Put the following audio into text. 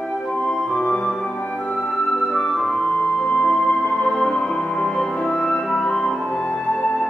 (no speech)